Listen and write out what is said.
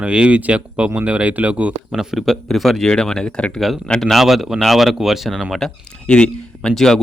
ఏవి చేయకపోముందే రైతులకు మనం ప్రిఫర్ చేయడం అనేది కరెక్ట్ కాదు. అంటే నా వరకు వర్షన్ అనమాట. ఇది మంచిగా.